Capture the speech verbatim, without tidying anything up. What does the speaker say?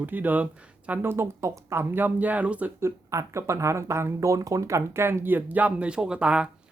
ที่เดิม ฉันต้องต้องตกต่ำย่ำแย่รู้สึกอึดอัดกับปัญหาต่างๆ โดนคนกลั่นแกล้งเหยียดย่ำในโชคชะตา